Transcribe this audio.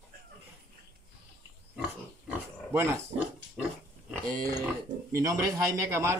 Buenas. Mi nombre es Jaime Camargo.